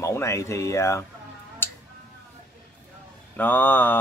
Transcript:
Mẫu này thì nó.